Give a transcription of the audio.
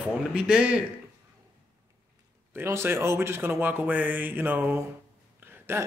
For him to be dead. They don't say, oh, we're just going to walk away, you know. That.